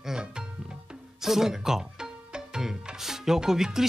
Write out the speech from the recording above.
うん。そうだね。そうか。うん。いや、これびっくり。